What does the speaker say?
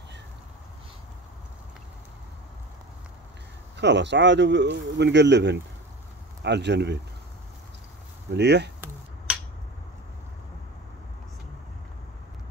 خلاص عاد وبنقلبهن على الجنبين. مليح.